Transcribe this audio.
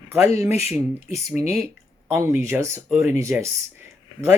Galmeşin ismini anlayacağız, öğreneceğiz.